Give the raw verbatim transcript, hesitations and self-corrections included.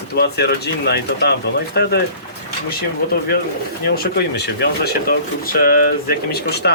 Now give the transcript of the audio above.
Sytuacja rodzinna i to tamto. No i wtedy musimy, bo to nie oszukujmy się, wiąże się to, kurczę, z jakimiś kosztami.